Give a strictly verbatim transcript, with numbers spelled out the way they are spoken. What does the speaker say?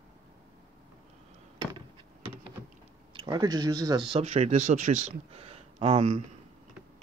Or I could just use this as a substrate. This substrate's um,